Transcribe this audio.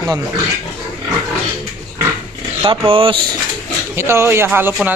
Nun. Tapos, ito, ihahalo po natin.